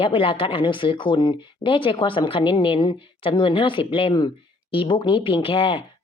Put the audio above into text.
ยะเวลาการอ่านหนังสือคุณได้ใจความสำคัญเน้นๆจำนวน 50 เล่ม อีบุ๊กนี้เพียงแค่